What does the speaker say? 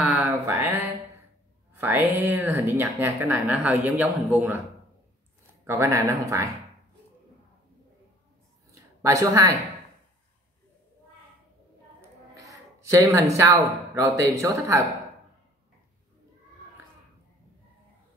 Vẽ phải hình chữ nhật nha, cái này nó hơi giống giống hình vuông rồi, còn cái này nó không phải. Bài số 2, xem hình sau rồi tìm số thích hợp.